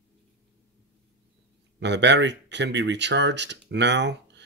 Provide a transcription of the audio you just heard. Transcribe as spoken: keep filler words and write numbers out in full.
Now the battery can be recharged now.